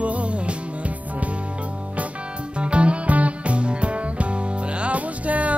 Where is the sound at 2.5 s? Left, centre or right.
Right.